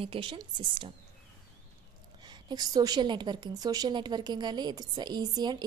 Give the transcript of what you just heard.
Communication system. Next, social networking. Social ನೆಟ್ವರ್ಕಿಂಗಲ್ಲಿ it's easy and